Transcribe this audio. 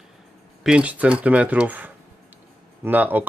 5 cm na około.